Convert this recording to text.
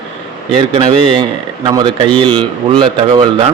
ஏற்கனவே நமது கையில் உள்ள தகவல்தான்.